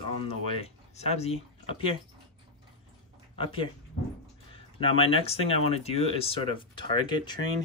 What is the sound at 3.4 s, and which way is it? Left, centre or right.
Speech, centre.